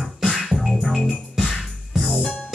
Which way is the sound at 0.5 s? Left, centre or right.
Right.